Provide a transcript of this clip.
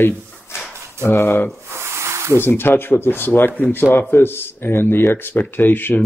I was in touch with the selectman's office, and the expectation